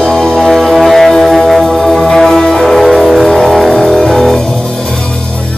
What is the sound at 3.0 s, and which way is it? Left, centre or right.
Vehicle, centre.